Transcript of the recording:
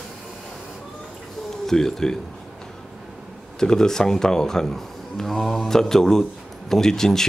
对呀对呀，这个都伤到我看。哦。他走路东西进去。